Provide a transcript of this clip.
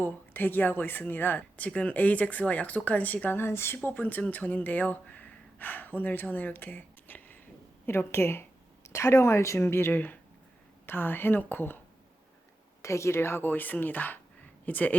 대기하고 있습니다. 지금 에이젝스와 약속한 시간 한 15분쯤 전인데요. 오늘 저는 이렇게 촬영할 준비를 다 해놓고 대기를 하고 있습니다. 이제.